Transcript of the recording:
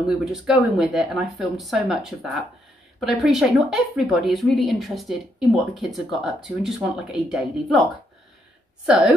We were just going with it, and I filmed so much of that. But I appreciate not everybody is really interested in what the kids have got up to and just want like a daily vlog. So